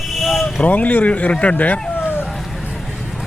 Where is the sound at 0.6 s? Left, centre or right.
Left.